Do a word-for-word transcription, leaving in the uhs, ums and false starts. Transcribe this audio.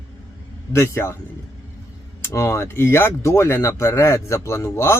досягнення. От. І як доля наперед запланувала.